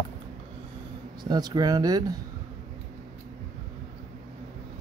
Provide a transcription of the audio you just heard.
So that's grounded.